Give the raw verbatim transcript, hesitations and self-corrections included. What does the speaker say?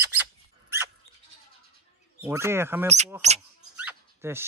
我这还没剥好，这。